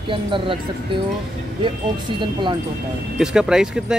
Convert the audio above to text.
के अंदर रख सकते हो। ये ऑक्सीजन प्लांट होता है। इसका प्राइस कितना है?